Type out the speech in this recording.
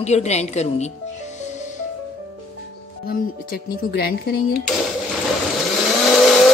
और ग्राइंड करूँगी। हम चटनी को ग्राइंड करेंगे।